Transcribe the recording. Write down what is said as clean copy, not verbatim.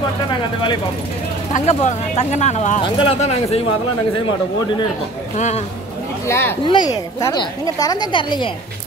நாங்கள் அந்த வேலையை பார்ப்போம். தங்க நானவா? தங்கலா தான் நாங்கள் செய்வோம். அதெல்லாம் நாங்கள் செய்ய மாட்டோம், ஓட்டினே இருப்போம். இல்லையே, நீங்கள் திறந்தே தரலையே.